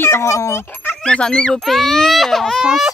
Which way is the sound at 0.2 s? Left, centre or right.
Left.